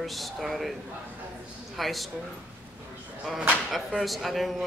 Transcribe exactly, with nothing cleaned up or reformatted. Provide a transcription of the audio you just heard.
First started high school, um, at first I didn't want.